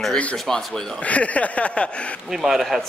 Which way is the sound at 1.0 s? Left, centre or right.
Left.